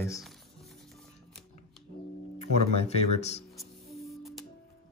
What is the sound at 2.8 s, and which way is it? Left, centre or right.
Speech, left.